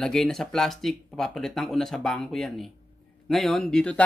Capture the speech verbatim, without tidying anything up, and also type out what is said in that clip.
Lagay na sa plastic, papapalitan ko na sa bangko yan eh. Ngayon, dito tayo.